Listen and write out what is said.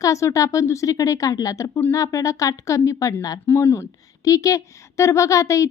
कासोटा आपण दुसरीकडे काढला तर पुन्हा आपल्याला काठ कमी पडणार म्हणून. ठीक आहे. तर बघा आता.